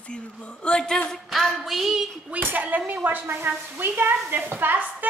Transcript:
Beautiful. Look, this. And we got, let me wash my hands. We got the fastest.